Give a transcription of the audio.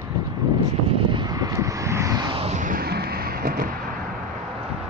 (no speech)